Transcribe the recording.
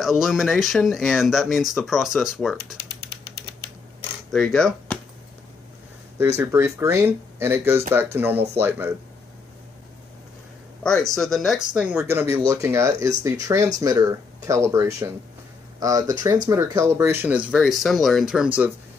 Illumination, and that means the process worked. There you go. There's your brief green, and it goes back to normal flight mode. Alright, so the next thing we're going to be looking at is the transmitter calibration. The transmitter calibration is very similar in terms of